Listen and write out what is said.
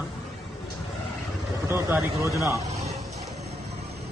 1వ తారీఖు రోజున.